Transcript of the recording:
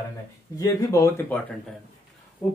में, ये भी बहुत इंपॉर्टेंट है।